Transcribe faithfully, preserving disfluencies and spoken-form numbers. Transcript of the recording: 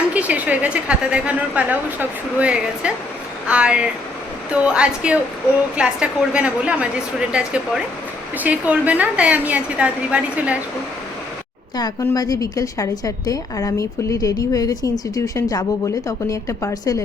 কি শেষ হয়ে গেছে, খাতা দেখানোর পালাও সব শুরু হয়ে গেছে। আর তো আজকে ও ক্লাসটা করবে না বলে, আমার যে স্টুডেন্ট আজকে পড়ে তো সে করবে না, তাই আমি আজকে তাড়াতাড়ি বাড়ি চলে আসবো। তা এখন বাজে বিকেল সাড়ে চারটে, আর আমি ফুললি রেডি হয়ে গেছি ইনস্টিটিউশন যাবো বলে। তখনই একটা পার্সেল।